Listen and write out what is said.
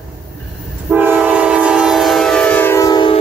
(no speech)